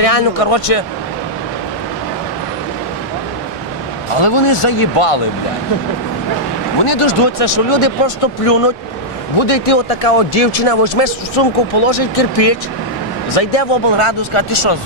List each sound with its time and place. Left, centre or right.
0.0 s speech: left
4.2 s speech: left
6.9 s speech: left